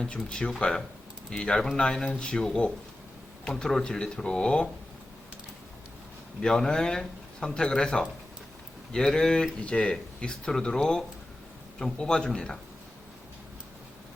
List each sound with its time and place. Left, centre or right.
0.0 s speech: centre
6.4 s speech: centre